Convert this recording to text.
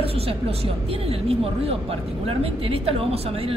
Versus explosión, ¿tienen el mismo ruido particularmente? En esta lo vamos a medir en